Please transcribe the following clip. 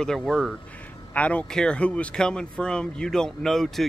Their word. I don't care who was coming from. You don't know till